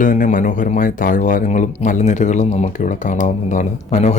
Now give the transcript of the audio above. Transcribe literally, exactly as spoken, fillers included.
തന്നെ മനോഹരമായ താഴ്വാരങ്ങളും മലനിരകളും നമുക്കിവിടെ കാണാവുന്നതാണ്. മനോഹര.